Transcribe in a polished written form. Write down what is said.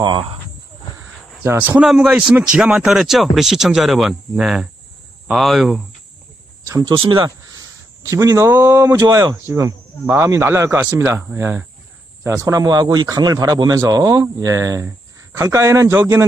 자, 소나무가 있으면 기가 많다 그랬죠? 우리 시청자 여러분. 네. 아유, 참 좋습니다. 기분이 너무 좋아요. 지금 마음이 날아갈 것 같습니다. 예. 자, 소나무하고 이 강을 바라보면서, 예. 강가에는 저기는